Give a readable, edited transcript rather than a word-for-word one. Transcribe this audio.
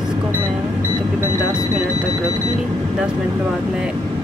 इसको मैं तकरीबन 10 मिनट तक रखूँगी। 10 मिनट के बाद मैं।